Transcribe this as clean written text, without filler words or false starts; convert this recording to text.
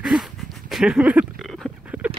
Kemet.